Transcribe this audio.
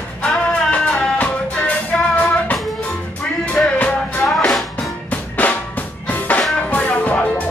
Ah, oh, take out. We dey.